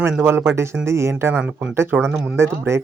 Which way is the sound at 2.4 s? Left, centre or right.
Right.